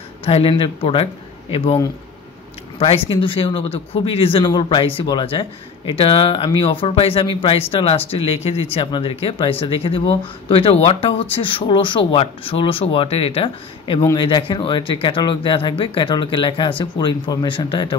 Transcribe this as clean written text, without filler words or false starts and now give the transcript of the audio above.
থাইল্যান্ডের প্রোডাক্ট এবং প্রাইস কিন্তু সেই অনুপাতে খুবই রিজনেবল প্রাইসই বলা যায়। এটা আমি অফার প্রাইস, আমি প্রাইসটা লাস্টে লিখে দিচ্ছি আপনাদেরকে, প্রাইসটা দেখে দেবো। তো এটা ওয়াটটা হচ্ছে 1600 ওয়াট, 1600 ওয়াটের এটা। এবং এই দেখেন এটা ক্যাটালগ দেওয়া থাকবে, ক্যাটালগে লেখা আছে পুরো ইনফরমেশনটা, এটা।